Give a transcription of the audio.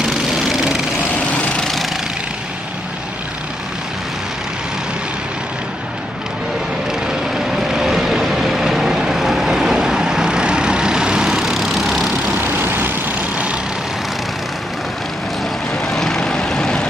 (no speech)